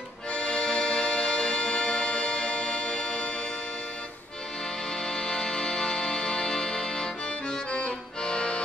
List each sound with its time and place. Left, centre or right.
0.3 s music: left
5.0 s music: centre